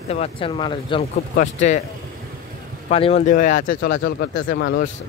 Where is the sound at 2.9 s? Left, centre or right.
Left.